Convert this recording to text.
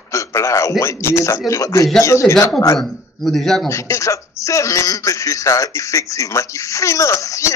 Pèp la wè egzakteman a kiyès ke n ap pale. Yo deja konprann. Yo deja konprann. Egzak. Se menm mesye sa a efektivman ki finansye.